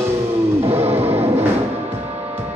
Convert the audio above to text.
(no speech)